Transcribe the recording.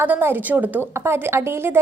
അതൊന്ന് അരിച്ചു കൊടുത്തു. അപ്പോൾ അത് അടിയിൽ